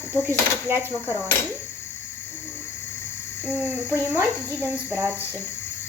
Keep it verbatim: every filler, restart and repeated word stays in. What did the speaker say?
Поки закиплять макарони. М, Поїмо і тоді йдемо збиратися.